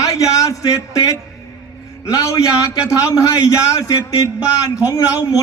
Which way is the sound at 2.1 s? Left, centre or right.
Left.